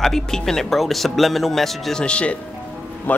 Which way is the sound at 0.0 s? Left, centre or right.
Centre.